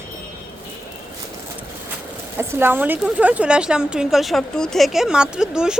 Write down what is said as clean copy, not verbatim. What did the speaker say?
আসসালামু আলাইকুম স্যার, চলে আসলাম twinkle shop 2 থেকে। মাত্র 200।